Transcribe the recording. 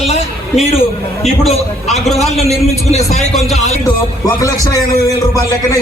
మీరు ఇప్పుడు ఆ గృహాలను నిర్మించుకునే స్థాయి కొంచెం 1,80,000 రూపాయల లెక్కన.